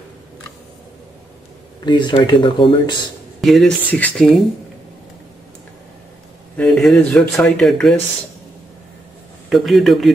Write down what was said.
Please write in the comments. Here is 16 and here is website address www.